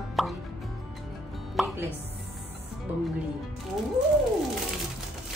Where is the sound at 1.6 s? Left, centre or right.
Centre.